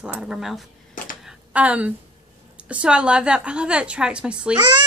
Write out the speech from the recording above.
Out of her mouth. So I love that. I love that it tracks my sleep.